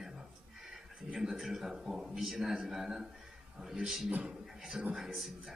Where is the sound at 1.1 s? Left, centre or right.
Centre.